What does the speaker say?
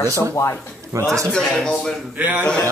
So white. You want this one? Yeah, I know.